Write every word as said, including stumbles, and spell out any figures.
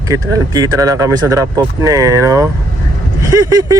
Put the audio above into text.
Kita, kita na lang kami sa drop off niya eh, no?